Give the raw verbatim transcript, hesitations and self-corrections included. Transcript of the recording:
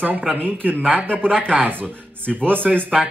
Para mim que nada é por acaso. Se você está